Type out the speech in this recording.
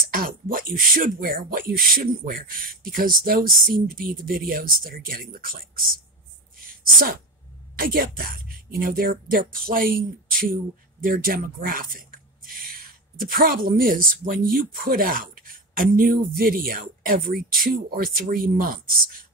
Out what you should wear, what you shouldn't wear, because those seem to be the videos that are getting the clicks. So I get that. You know, they're playing to their demographic. The problem is when you put out a new video every 2 or 3 months.